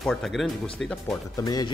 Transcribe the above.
Porta grande, gostei da porta. Também é